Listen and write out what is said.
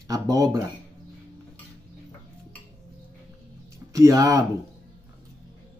Abóbora, quiabo.